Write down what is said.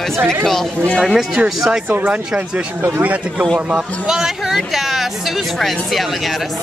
It was pretty cool. I missed your cycle run transition, but we had to go warm up. Well, I heard Sue's friends yelling at us.